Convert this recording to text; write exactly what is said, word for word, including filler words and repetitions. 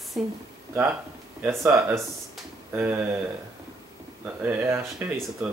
Sim. Tá? Essa, essa é, é, acho que é isso.